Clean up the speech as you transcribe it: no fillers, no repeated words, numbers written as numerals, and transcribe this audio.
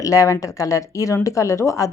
Lavender colour, ఈ రెండు colour.